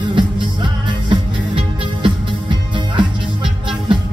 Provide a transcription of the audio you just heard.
Sides again. I just went back.